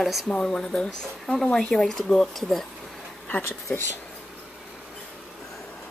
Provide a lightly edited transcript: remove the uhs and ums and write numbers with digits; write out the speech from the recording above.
Got a smaller one of those. I don't know why he likes to go up to the hatchetfish.